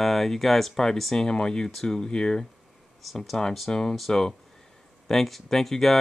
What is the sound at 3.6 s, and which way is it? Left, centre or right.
Speech, left.